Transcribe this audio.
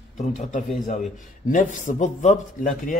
تروم تحطها في اي زاوية، نفس بالضبط، لكن.